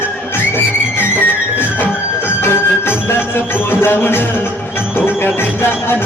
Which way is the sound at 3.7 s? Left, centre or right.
Left.